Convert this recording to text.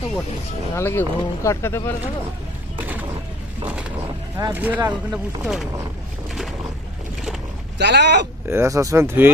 তো বটে, নাহলে কি নৌকা আটকাতে পারে দাদা? হ্যাঁ, ধুয়ে রাখ, ওখানটা বুঝতে হবে। চালাও। এরা সবসময় ধুয়ে।